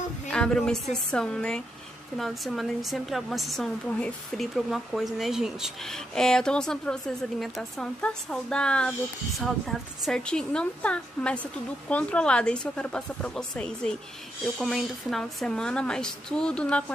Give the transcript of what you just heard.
Abre uma exceção, né? Final de semana a gente sempre abre uma exceção pra um refri, pra alguma coisa, né, gente? Eu tô mostrando pra vocês a alimentação. Tá saudável, tudo saudável, tudo certinho? Não tá, mas tá tudo controlado. É isso que eu quero passar pra vocês aí. Eu comendo no final de semana, mas tudo na